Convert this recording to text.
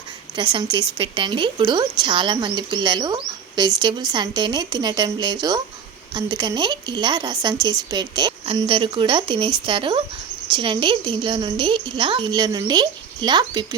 రసం చేసి పెట్టండి. ఇప్పుడు చాలామంది పిల్లలు వెజిటేబుల్స్ అంటేనే తినటం లేదు, అందుకనే ఇలా రసం చేసి పెడితే అందరూ కూడా తినేస్తారు. చూడండి, దీనిలో నుండి ఇలా పిప్పి.